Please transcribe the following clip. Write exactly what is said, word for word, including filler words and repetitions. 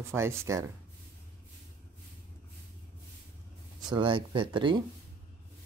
Device Care. Select battery.